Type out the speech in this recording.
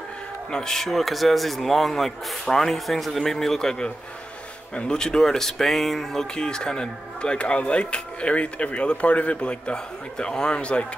Not sure, because it has these long, like, frawny things that make me look like a luchador out of Spain. Low key is kind of like, I like every other part of it, but like the arms, like.